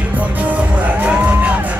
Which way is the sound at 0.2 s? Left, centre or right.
Centre.